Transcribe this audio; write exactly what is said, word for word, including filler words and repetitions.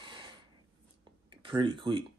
Pretty quick.